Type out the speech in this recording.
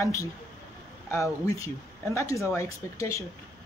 Country with you. And that is our expectation.